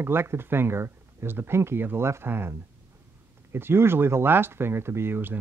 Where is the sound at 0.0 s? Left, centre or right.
Right.